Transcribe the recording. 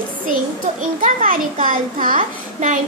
सिंह, तो इनका कार्यकाल था।